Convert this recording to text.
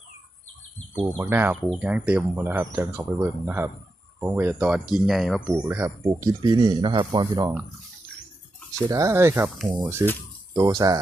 ปลูกบักนาวปลูกหยังเต็มหมดแล้วครับ จั่งเข้าไปเบิ่งนะครับ ผมก็จะตอนกิ่งใหญ่มาปลูกเลยครับ ปลูกกินปีนี้เนาะครับพ่อแม่พี่น้อง เสียดายครับ รู้สึกโตช้า